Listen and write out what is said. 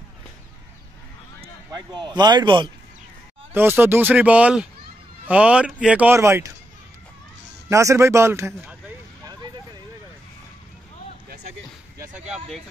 White ball. दोस्तों दूसरी ball और एक और वाइट। नासिर भाई बॉल उठाएं। जैसा कि आप देख।